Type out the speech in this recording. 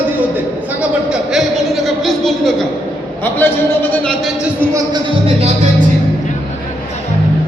कधी होते? सांगा पटकन. ए, बोलू नका, प्लीज बोलू नका. आपल्या जीवनामध्ये नात्यांची सुरुवात कधी होते? नात्यांची.